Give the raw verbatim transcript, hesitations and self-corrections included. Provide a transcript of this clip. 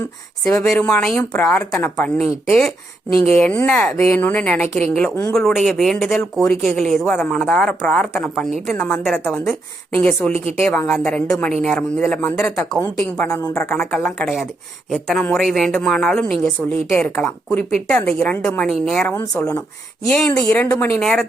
சிவபெருமானையும் பிரார்த்தனை பண்ணிட்டு நீங்கள் என்ன வேணும்னு நினைக்கிறீங்களோ, உங்களுடைய வேண்டுதல் கோரிக்கைகள் எதுவோ அதை மனதார பிரார்த்தனை பண்ணிட்டு இந்த மந்திரத்தை வந்து நீங்கள் சொல்லிக்கிட்டே வாங்க அந்த ரெண்டு மணி நேரமும். இதில் மந்திரத்தை கவுண்டிங் பண்ணணுன்ற கணக்கெல்லாம் கிடையாது. எத்தனை முறை வேண்டுமானாலும் நீங்கள் சொல்லிக்கிட்டே இருக்கலாம். குறிப்பிட்டு அந்த இரண்டு மணி நேரமும் சொல்லணும். ஏன் இந்த இரண்டு மணி நேரத்தை?